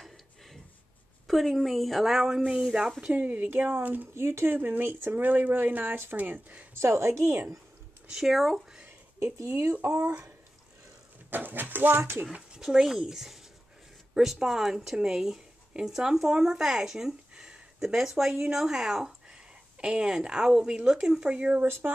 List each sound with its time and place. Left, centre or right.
1.2 s speech: centre; by 3.3 s right
3.3 s speech: right
4.1 s speech: right
4.5 s speech: right
6.7 s a woman's voice: right
8.1 s speech: centre
9.2 s speech: right
11.2 s speech: right
12.5 s speech: centre